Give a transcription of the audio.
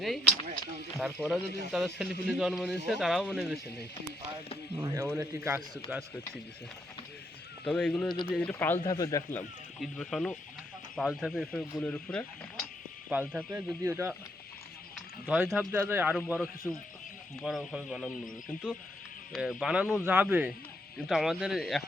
নেই। তারপরে যদি তাদের ছেলেপিলে জন্ম নিয়েছে, তারাও মনে বেঁচে নেই, এমন একটি কাজ কাজ করতে গেছে। তবে এগুলো যদি এটা পাঁচ ধাপে দেখলাম, ইট বসানো পাঁচ ধাপে, এভাবে গোলের উপরে পাঁচ ধাপে যদি ওটা 10 ধাপ দেওয়া যায়, আরও বড় কিছু বড়োভাবে বানানো যাবে। কিন্তু বানানো যাবে, কিন্তু আমাদের এখন।